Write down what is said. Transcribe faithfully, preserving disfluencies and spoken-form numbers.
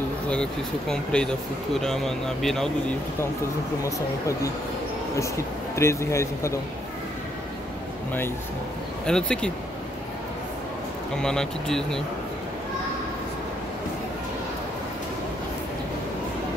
Os H Qs que eu comprei da Futurama na Bienal do Livro estavam todos em promoção, eu paguei acho que treze reais em cada um. Mas era desse aqui, Almanaque Disney.